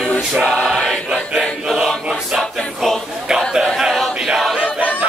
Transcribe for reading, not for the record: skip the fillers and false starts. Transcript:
Tried, but then the Longhorns stopped them cold, got the hell beat out of them.